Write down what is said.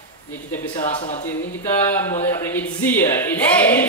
Jadi kita bisa langsung aja, ini kita mau lihat apa ITZY ya. ITZY.